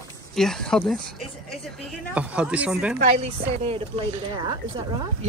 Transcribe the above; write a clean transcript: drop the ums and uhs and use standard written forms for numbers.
Yeah, hold this. Is it big enough? Oh, hold this one, Ben. Bailey said there to bleed it out. Is that right?